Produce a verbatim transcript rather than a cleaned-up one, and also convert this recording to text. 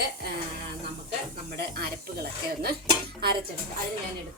നമുക്ക് നമ്മുടെ അരപ്പുകളൊക്കെ ഒന്ന് അരച്ചെടുക്കാം. അതിന് ഞാൻ എടുത്തു.